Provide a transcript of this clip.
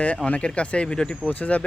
অনেকের কাছে এই ভিডিওটি পৌঁছে যাবে।